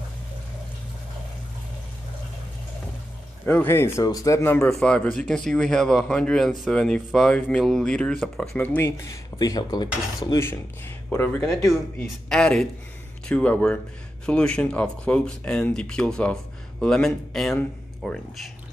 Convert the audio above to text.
Okay, so step number 5, as you can see, we have 175 milliliters approximately of the Hercalyptus solution. What are we gonna do is add it to our solution of cloves and the peels of lemon and orange.